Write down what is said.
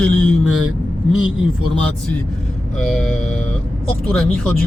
Udzielili mi informacji, o które mi chodziło.